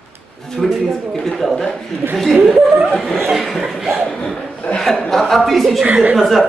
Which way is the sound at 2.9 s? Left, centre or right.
Centre.